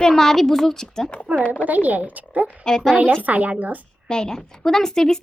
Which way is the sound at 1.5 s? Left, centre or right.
Right.